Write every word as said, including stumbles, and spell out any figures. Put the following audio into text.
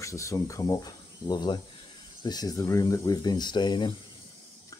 The sun come up, lovely. This is the room that we've been staying in.